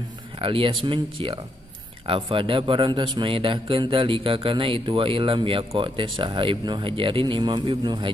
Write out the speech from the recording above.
Alias mencil. Afada parantos maedahkeun dalika kana itu wa ilam yaqa teh saha Ibnu Hajarin Imam Ibnu.